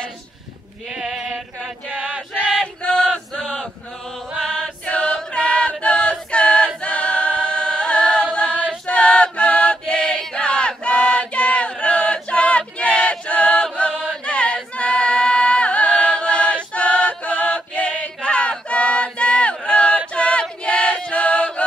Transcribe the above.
Вірка тяженько вздохнула, всю правду сказала, що копійка ходив, ручок нічого не знала, що копійка ходив, ручок нічого.